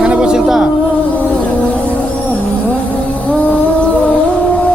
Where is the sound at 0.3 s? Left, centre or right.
Centre.